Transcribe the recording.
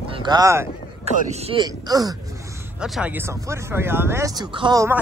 Oh God, cold as shit. Ugh. I'm trying to get some footage for y'all, man. It's too cold. My